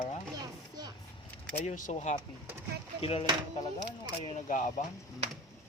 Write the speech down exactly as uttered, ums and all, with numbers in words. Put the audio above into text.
Yes, yes. Why you're so happy? Kilala niyo talaga, no? Kayo nag-aabang? Mm.